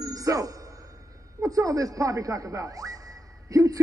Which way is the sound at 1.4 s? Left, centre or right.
Right.